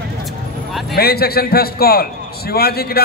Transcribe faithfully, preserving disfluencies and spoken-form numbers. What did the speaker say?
Main section first call Shivaji Krida.